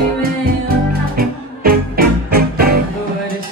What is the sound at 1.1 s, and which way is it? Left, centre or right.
Music, right.